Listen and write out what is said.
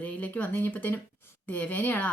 യിലേക്ക് വന്നു കഴിഞ്ഞപ്പോഴത്തേനും ദേവേനയാണ്.